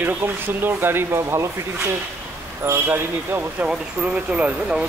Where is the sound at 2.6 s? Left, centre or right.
Right.